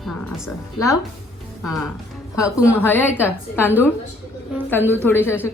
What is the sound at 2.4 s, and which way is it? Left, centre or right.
A woman's voice, centre.